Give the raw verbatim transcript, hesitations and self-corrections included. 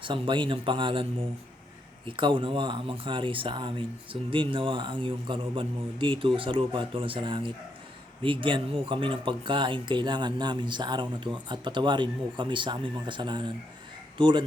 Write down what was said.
Sambahin ang pangalan mo. Ikaw nawa ang manghari sa amin. Sundin nawa ang iyong kalooban mo dito sa lupa tulad sa langit. Bigyan mo kami ng pagkain kailangan namin sa araw na to at patawarin mo kami sa aming mga kasalanan tulad.